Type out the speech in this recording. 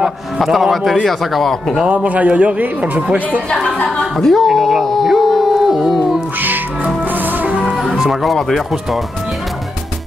Hasta la batería se ha acabado. No vamos a Yoyogi, por supuesto. ¡Adiós! Y nos vamos. Se me acabó la batería justo ahora.